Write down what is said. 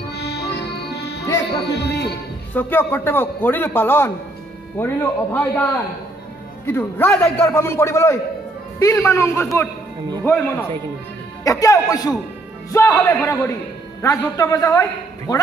দেশবাসী বুলি স্বকীয় কৰ্তব্য কৰিলো পালন, কৰিলো অভয় দান, কিন্তু ৰাজ আজ্ঞাৰ ভ্ৰমণ কৰিবলৈ তিল মানুহ সংকোচবোধ নহ'ল মনত। এতিয়াও কৈছো, যোৱা হবে ঘৰা ঘৰি ৰাজভক্ত প্ৰজা হৈ।